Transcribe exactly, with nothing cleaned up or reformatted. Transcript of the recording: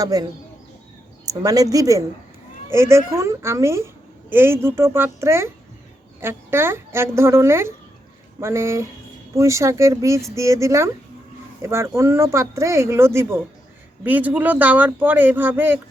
লাগাবেন, মানে দিবেন। এই দেখুন, আমি এই দুটো পাত্রে একটা এক ধরনের মানে পুঁই শাকের বীজ দিয়ে দিলাম। এবার অন্য পাত্রে এগুলো দিব। বীজগুলো দেওয়ার পর এভাবে।